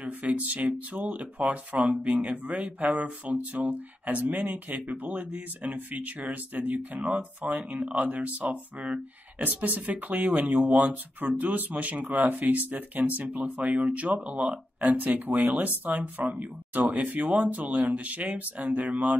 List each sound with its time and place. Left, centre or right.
0.0 s speech: right
7.0 s speech: right